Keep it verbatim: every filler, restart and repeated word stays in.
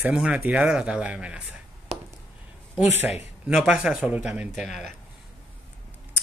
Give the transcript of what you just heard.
Hacemos una tirada a la tabla de amenazas. Un seis, no pasa absolutamente nada.